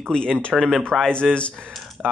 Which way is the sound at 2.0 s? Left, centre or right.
Right.